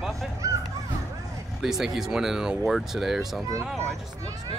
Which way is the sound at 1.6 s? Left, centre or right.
Centre.